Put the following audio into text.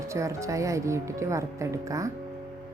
കുറച്ച് കുറച്ചായി അരിയിട്ടിട്ട് വറുത്തെടുക്കാം.